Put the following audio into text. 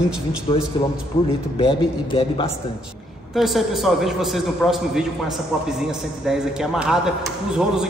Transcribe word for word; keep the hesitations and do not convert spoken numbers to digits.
vinte, vinte e dois quilômetros por litro, bebe e bebe bastante. Então é isso aí, pessoal, eu vejo vocês no próximo vídeo com essa popzinha cento e dez aqui amarrada, os rolos.